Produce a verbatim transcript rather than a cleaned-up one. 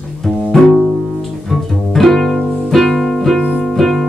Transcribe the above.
(no speech)